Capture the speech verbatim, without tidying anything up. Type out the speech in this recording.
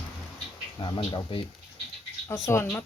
น้ำมันก็เอาไป เอาซ้อนมา